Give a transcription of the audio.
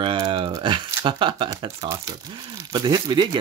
That's awesome. But the hits we did get.